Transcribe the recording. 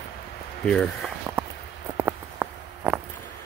Here.